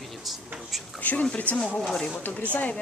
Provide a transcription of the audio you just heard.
Що він при цьому говорив? От обрізає він.